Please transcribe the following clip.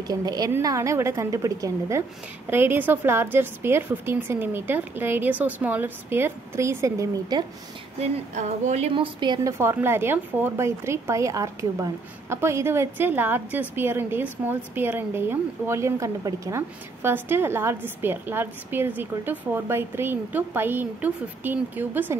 എന്നാണ് ഇവിടെ കണ്ടുപിടിക്കേണ്ടത്. Radius of larger sphere 15 centimetre, radius of smaller sphere 3 centimetre. Then volume of സ്പിയറിന്റെ formula അറിയാം, 4/3 pi r ക്യൂബാണ്. അപ്പോൾ ഇത് വെച്ച് ലാർജ് സ്പിയറിന്റെയും സ്മോൾ സ്പിയറിന്റെയും വോള്യൂം കണ്ടുപിടിക്കണം. First large sphere is equal to 4/3 into pi into 15 cube.